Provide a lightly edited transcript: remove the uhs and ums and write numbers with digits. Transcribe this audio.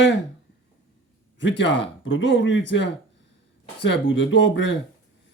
Життя продовжується, все буде добре.